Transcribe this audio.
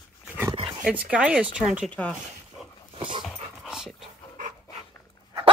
It's Gaia's turn to talk. Sit.